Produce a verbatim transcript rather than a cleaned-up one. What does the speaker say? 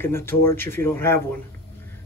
The torch if you don't have one.